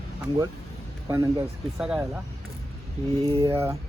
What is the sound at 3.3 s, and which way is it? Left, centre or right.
Speech, centre.